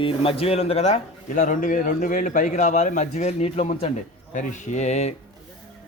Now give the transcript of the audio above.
మధ్య వేలు ఉంది కదా, ఇలా రెండు వేలు పైకి రావాలి, మధ్య వేలు నీటిలో ముంచండి. కరిష్యే.